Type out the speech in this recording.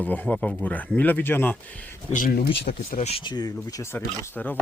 Łapa w górę mile widziana. Jeżeli lubicie takie treści, lubicie serię boosterową,